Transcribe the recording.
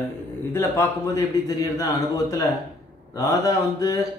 இதில் பார்க்கும்போது எப்படி தெரியுதுன்னா, அனுபவத்தில் ராதா வந்து